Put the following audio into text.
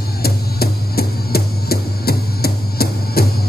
(no speech)